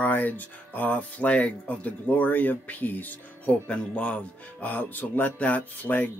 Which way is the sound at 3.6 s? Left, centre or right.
Centre.